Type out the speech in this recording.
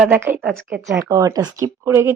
দেখাই। তো আজকে চা খাওয়াটা স্কিপ করে গেছি।